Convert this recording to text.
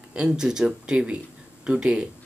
In Jujube TV. Today